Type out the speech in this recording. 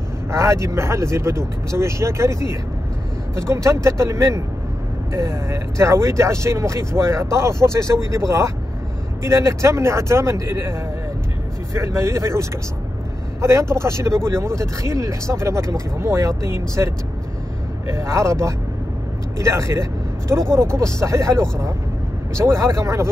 عادي بمحله زي البدوك، بيسوي أشياء كارثية. فتقوم تنتقل من تعويده على الشيء المخيف واعطائه فرصة يسوي اللي يبغاه، إلى انك تمنع تماما في فعل ما يريده فيحوسك الحصان. هذا ينطبق على الشيء اللي بقوله، موضوع تدخيل الحصان في الأماكن المخيفة، مويه، طين، سرد، عربه، إلى اخره. في طرق الركوب الصحيحة الأخرى يسوون حركة معينة.